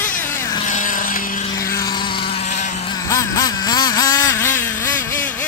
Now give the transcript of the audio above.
(no speech)